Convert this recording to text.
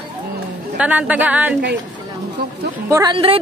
Tanan tagaan. 400.